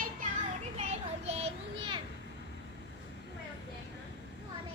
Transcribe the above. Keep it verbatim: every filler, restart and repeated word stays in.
Cho cái que màu vàng luôn nha. Cái que màu vàng hả? Đúng rồi.